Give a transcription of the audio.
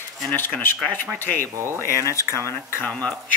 And it's going to scratch my table, and it's going to come up.